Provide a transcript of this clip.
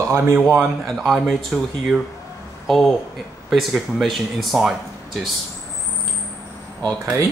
IMA1 and IMA2 here, all basic information inside this. Okay.